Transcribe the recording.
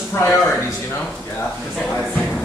Priorities, you know? Yeah.